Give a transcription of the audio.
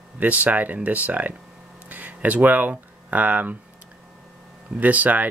This side and this side. As well, this side.